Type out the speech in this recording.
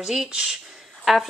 each. After